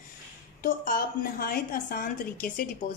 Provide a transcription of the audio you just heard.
तो आप नहायत आसान तरीके से डिपॉजिट।